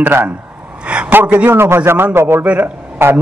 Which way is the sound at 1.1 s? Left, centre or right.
Right.